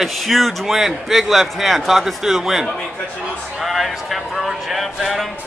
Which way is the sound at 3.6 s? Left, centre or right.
Centre.